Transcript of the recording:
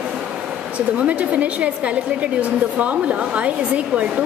So the moment of inertia is calculated using the formula I is equal to